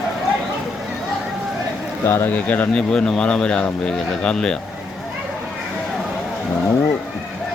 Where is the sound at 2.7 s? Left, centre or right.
Centre.